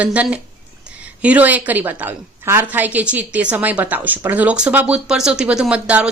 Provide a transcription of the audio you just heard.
ગઠબંધન હીરોએ કરી બતાવ્યું. હાર થાય કે જીત તે સમય બતાવશે, પરંતુ લોકસભા બૂથ પર સૌથી વધુ મતદારો.